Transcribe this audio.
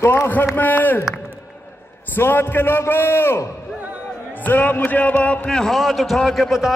तो आखिर में स्वात के लोगों, जरा मुझे अब आपने हाथ उठा के बता।